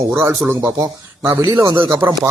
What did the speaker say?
ஒரு ஆள் சொல்லுங்க பார்ப்போம். நான் வெளியில வந்ததுக்கப்புறம்.